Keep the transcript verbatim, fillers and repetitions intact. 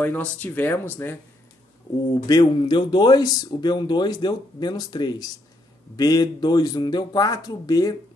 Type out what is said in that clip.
Aí nós tivemos, né, o B um deu dois, o B um dois deu menos três, B dois um deu quatro, B